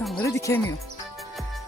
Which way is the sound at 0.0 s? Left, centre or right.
Centre.